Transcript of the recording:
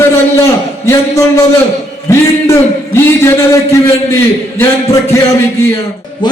അല്ല എന്നുള്ളത് വീണ്ടും ഈ ജനതയ്ക്ക് വേണ്ടി ഞാൻ പ്രഖ്യാപിക്കുകയാണ്.